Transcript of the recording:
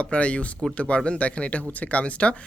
আপনারা ইউজ করতে পারবেন। দেখেন এটা হচ্ছে কামিজটা।